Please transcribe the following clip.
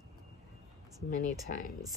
As many times.